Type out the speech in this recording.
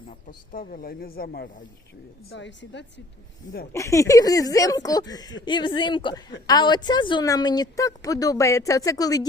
Поставила і не заморачується. Да, і завжди цвітуть. Да. І взимку, і взимку. А оця зона мені так подобається. Оце коли.